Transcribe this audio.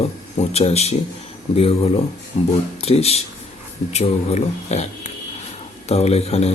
85 বিয়োগ হলো 32 যোগ হলো 1। তাহলে এখানে।